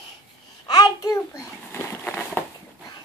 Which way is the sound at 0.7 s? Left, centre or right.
Left.